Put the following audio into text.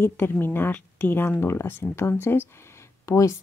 Y terminar tirándolas. Entonces, pues.